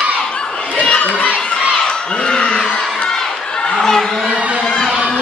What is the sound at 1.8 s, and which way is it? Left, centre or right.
Crowd, left.